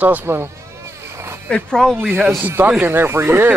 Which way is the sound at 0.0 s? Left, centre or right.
Right.